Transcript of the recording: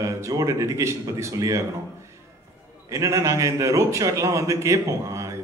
ஜோட dedication பற்றி சொல்லியே ஆகணும். என்னன்னா, நாங்கள் இந்த ரோப் ஷாட்லாம் வந்து கேட்போம்.